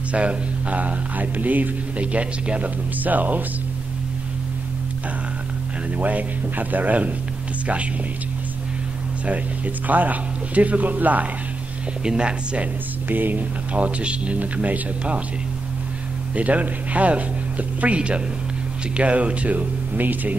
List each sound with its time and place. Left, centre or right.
0.1 s speech: right
5.9 s speech: right
9.8 s speech: right
12.0 s speech: centre
13.1 s speech: right
16.3 s speech: right